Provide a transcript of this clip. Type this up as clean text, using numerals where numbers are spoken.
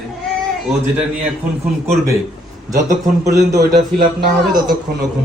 ও যেটা নিয়ে খুন খুন করবে, যতক্ষণ পর্যন্ত ওইটা ফিল আপ না হবে ততক্ষণ ও খুন।